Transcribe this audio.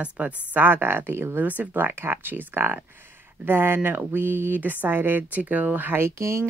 But Saga, the elusive black cat she's got. Then we decided to go hiking.